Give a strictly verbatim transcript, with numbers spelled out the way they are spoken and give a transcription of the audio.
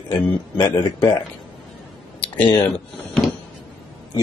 a magnetic back. And